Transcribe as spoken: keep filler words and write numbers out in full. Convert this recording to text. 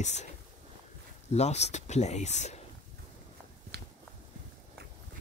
Lost Place.